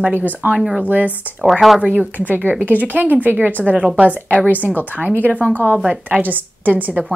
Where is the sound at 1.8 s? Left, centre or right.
Right.